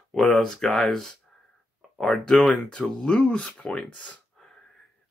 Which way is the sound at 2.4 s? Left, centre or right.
Left.